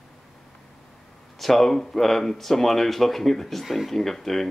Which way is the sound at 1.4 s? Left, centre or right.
Centre.